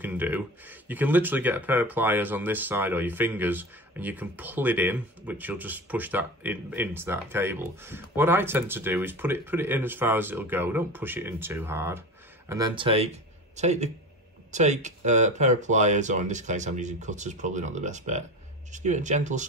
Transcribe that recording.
Can do, you can literally get a pair of pliers on this side or your fingers, and you can pull it in, which you'll just push that into that cable. What I tend to do is put it in as far as it'll go. Don't push it in too hard, and then take a pair of pliers, or in this case I'm using cutters, probably not the best bet. Just give it a gentle